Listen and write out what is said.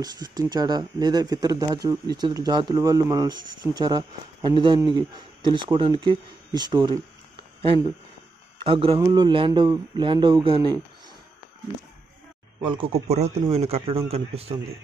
సృష్టించాడా లేదా ఇతర జాతుల వాళ్ళు మనల్ని సృష్టించారా అనే దాన్ని తెలుసుకోవడానికి ఈ స్టోరీ. అండ్ ఆ గ్రహంలో ల్యాండ్ అవ్వగానే వాళ్ళకు ఒక పురాతనమైన కట్టడం కనిపిస్తుంది.